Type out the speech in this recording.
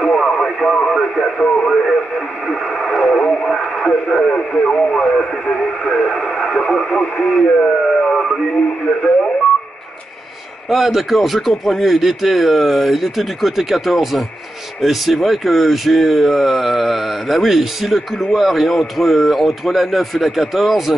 En fréquence 14 FX 0 7 0, Frédéric. Il n'y a pas de souci, Bruno. Ah d'accord, je comprends mieux, il était du côté 14. Et c'est vrai que j'ai... bah oui, si le couloir est entre la 9 et la 14,